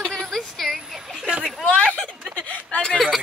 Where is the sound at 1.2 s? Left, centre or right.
Right.